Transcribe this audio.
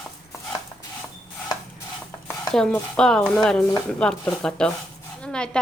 ചുമപ്പാവുന്ന വരെ ഒന്ന് വറുത്തെടുക്കാം കേട്ടോ. നന്നായിട്ട്.